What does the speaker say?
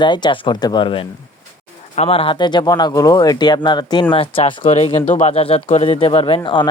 চাষ করতে পারবেন। আমার হাতে যে পোনাগুলো, এটি আপনারা 3 মাস চাষ করেই কিন্তু বাজারজাত করে দিতে পারবেন।